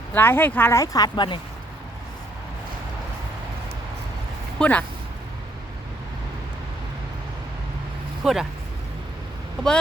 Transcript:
หลายให้ขาหลายขาดบัดนี้ พูดน่ะ พูดอ่ะ เบิ